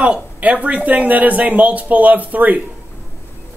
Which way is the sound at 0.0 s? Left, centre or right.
Right.